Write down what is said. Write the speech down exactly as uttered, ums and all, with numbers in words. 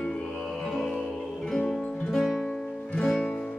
Walk.